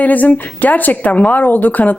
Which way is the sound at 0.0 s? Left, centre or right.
Left.